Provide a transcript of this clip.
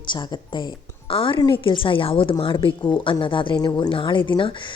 ಹೆಚ್ಚಾಗುತ್ತೆ. ಆರನೇ ಕೆಲಸ ಯಾವುದು ಮಾಡಬೇಕು ಅನ್ನೋದಾದರೆ, ನೀವು ನಾಳೆ ದಿನ